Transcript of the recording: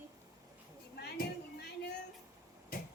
อีกไม้หนึ่งอีกไม้หนึ่ง